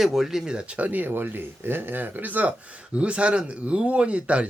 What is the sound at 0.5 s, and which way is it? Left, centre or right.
Speech, right.